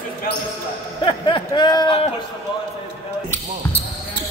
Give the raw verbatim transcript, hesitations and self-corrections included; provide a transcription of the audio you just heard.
Belly slap. I pushed the ball into his belly. Come on.